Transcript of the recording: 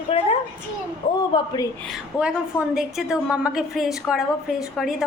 করে দাও। ও বাপরে, ও এখন ফোন দেখছে। তো মাম্মাকে ফ্রেশ করাবো, ফ্রেশ করিয়ে।